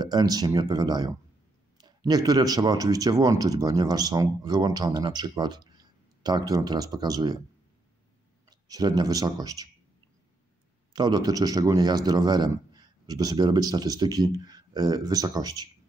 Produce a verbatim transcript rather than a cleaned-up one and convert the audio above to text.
Encje mi odpowiadają. Niektóre trzeba oczywiście włączyć, ponieważ są wyłączone, na przykład ta, którą teraz pokazuję. Średnia wysokość. To dotyczy szczególnie jazdy rowerem, żeby sobie robić statystyki wysokości.